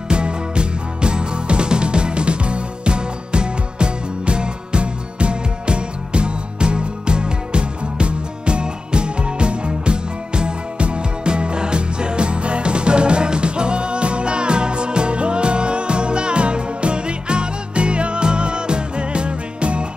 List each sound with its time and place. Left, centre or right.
0.1 s music: right